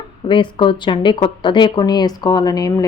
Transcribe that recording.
వేసుకోవచ్చండి. కొత్తదే కొని వేసుకోవాలని ఏం లేదు.